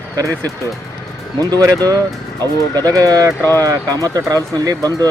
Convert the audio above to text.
ಖರೀದಿಸಿತ್ತು. ಮುಂದುವರೆದು ಅವು ಗದಗ ಕಾಮತ್ ಟ್ರಾವೆಲ್ಸ್ನಲ್ಲಿ ಬಂದು.